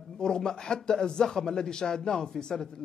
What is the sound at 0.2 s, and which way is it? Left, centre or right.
Speech, centre.